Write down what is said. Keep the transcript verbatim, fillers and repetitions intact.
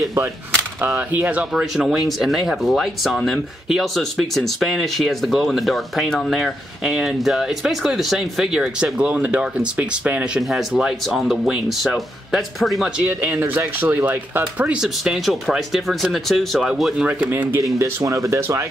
But Uh, he has operational wings, and they have lights on them. He also speaks in Spanish. He has the glow-in-the-dark paint on there, and uh, it's basically the same figure except glow-in-the-dark and speaks Spanish and has lights on the wings. So that's pretty much it, and there's actually like a pretty substantial price difference in the two, so I wouldn't recommend getting this one over this one. I